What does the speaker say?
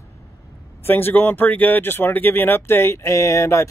Things are going pretty good. Just wanted to give you an update, and I